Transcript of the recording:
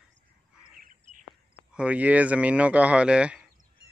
और ये ज़मीनों का हाल है।